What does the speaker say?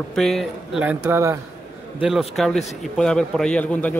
Golpee la entrada de los cables y puede haber por ahí algún daño.